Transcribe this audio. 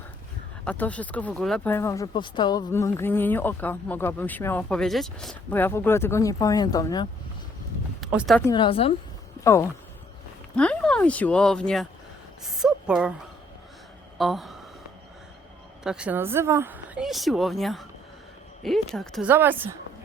A to wszystko w ogóle, powiem Wam, że powstało w mgnieniu oka, mogłabym śmiało powiedzieć, bo ja w ogóle tego nie pamiętam, nie? Ostatnim razem, o, no i mamy siłownię, super, o, tak się nazywa i siłownia. I tak to zobacz.